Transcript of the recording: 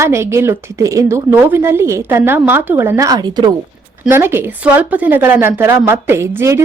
ನಾನೇ ಗೆಲ್ಲುತ್ತಿದ್ದೆ ಎಂದು ನೋವಿನಲ್ಲಿಯೇ ತನ್ನ ಮಾತುಗಳನ್ನ ಆಡಿದರು. ನನಗೆ ಸ್ವಲ್ಪ ದಿನಗಳ ನಂತರ ಮತ್ತೆ ಜೆಡಿಎಸ್.